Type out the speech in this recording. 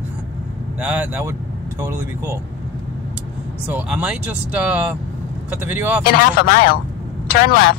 That would totally be cool. So I might just cut the video off. In half a mile, turn left.